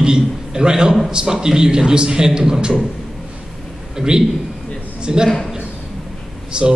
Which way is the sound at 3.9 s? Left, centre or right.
Centre.